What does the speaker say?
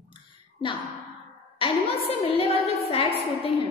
Now animals से मिलने वाले जो फैट्स होते हैं।